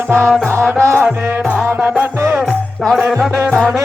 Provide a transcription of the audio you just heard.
நானே நானே நானே நானே நானே.